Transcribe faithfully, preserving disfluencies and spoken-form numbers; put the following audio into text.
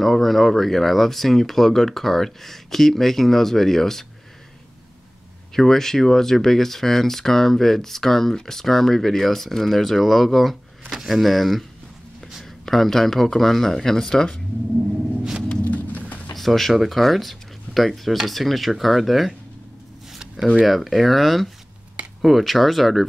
Over and over again. I love seeing you pull a good card. Keep making those videos. Your wish he was your biggest fan. Skarm vid, Skarm, Skarmory videos. And then there's their logo. And then Primetime Pokemon, that kind of stuff. So I'll show the cards. Looks like there's a signature card there. And we have Aron. Ooh, a Charizard.